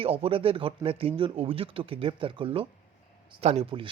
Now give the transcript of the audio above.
এই অপরাধের ঘটনায় তিনজন অভিযুক্তকে গ্রেপ্তার করল স্থানীয় পুলিশ।